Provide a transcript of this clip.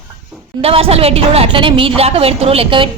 కింద వరుసలు పెట్టిరు అట్లనే మీది దాకా పెడుతురు లెక్క పెట్టి.